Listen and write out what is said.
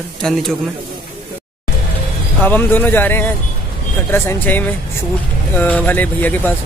चांदनी चौक में। अब हम दोनों जा रहे हैं कटरा सनशाइन में शूट वाले भैया के पास।